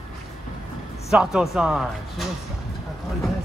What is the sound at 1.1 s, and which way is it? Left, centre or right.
Speech, centre.